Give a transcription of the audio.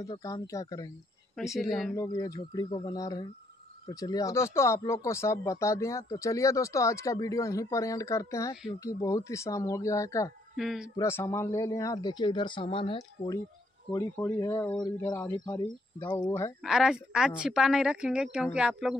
तो काम क्या करेंगे, इसीलिए हम लोग ये झोपड़ी को बना रहे हैं। तो चलिए दोस्तों आप लोग को सब बता दिए। तो चलिए दोस्तों आज का वीडियो यहीं पर एंड करते हैं, क्योंकि बहुत ही शाम हो गया है का। पूरा सामान ले लिए हैं। देखिए इधर सामान है, कोड़ी कोड़ी फोड़ी है और इधर आधी फारी दाव वो है। और आज छिपा नहीं रखेंगे क्योंकि आप लोग।